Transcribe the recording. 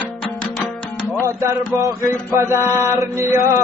در باغ پدر.